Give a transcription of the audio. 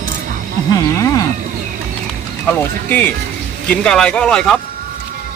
อื้อหือ ฮัลโหลชิกกี้ กินกับอะไรก็อร่อยครับ